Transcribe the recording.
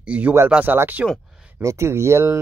Yo pral pase a laksyon. Men Theriel.